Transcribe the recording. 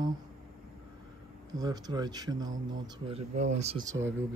Left right channel not very balanced, so I will be